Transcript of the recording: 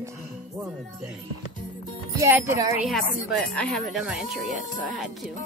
What a day. Yeah, it did already happen, but I haven't done my intro yet, so I had to.